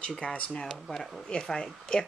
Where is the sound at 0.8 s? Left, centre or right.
Centre.